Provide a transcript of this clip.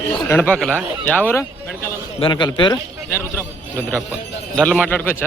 రెండు పక్కల. యా ఊరు? బెనకల్. పేరు? రుద్రప్ప. ధరలు మాట్లాడుకోవచ్చా?